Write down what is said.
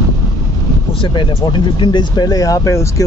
उससे पहले 14-15 डेज पहले यहाँ पे उसके।